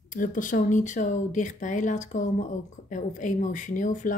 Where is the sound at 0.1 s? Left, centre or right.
Left.